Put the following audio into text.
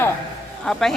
เอาไป